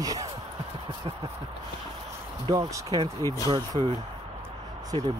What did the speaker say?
Dogs can't eat bird food. Silly.